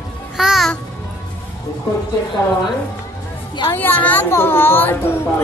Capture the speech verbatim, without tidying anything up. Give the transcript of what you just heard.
हाँ। इसको चेक करवाएं। और यहाँ बहुत धूप।